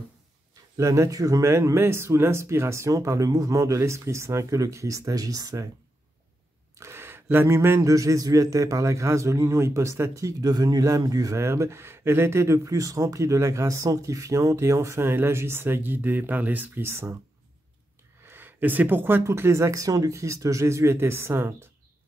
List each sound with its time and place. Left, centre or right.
0.7 s a man's voice: right
6.8 s a sound: right
7.4 s a man's voice: right
7.9 s a man's voice: right
18.2 s a sound: right
19.2 s a man's voice: right